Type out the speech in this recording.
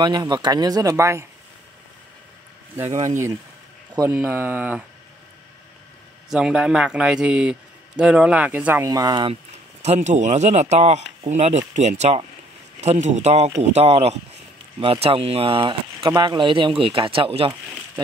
Nhá, và cánh nó rất là bay. Đây các bạn nhìn khuôn dòng Đại Mạc này thì đây đó là cái dòng mà thân thủ nó rất là to, cũng đã được tuyển chọn thân thủ to, củ to rồi. Và trồng các bác lấy thì em gửi cả chậu cho.